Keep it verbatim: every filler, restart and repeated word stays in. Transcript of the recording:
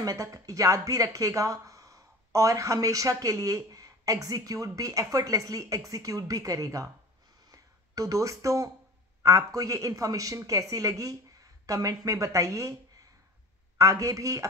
समय तक याद भी रखेगा और हमेशा के लिए एग्जीक्यूट भी, एफर्टलेसली एग्जीक्यूट भी करेगा। तो दोस्तों, आपको ये इन्फॉर्मेशन कैसी लगी कमेंट में बताइए। आगे भी।